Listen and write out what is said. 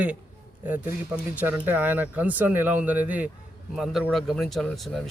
తిరిగి పంపించారంటే ఆయన కన్సర్న్ ఎలా ఉందనేది అందరూ కూడా గమనించాల్సిన.